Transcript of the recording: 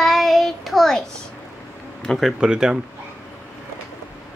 Toys. Okay, put it down.